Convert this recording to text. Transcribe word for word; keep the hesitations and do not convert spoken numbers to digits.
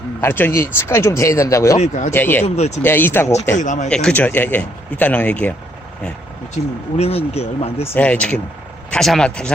알았죠? 이게 습관이 좀 돼야 된다고요? 그러니까 아직도 예, 예. 좀 더 지금 예, 있다고. 예, 찌꺼기 남아 있다는 예, 그렇죠. 예, 예. 있다는 얘기예요. 지금 운행한 게 얼마 안 됐어요. 예, 지금 다시 한번 다시.